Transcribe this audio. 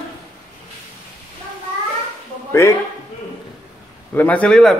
Pik. Masih lila.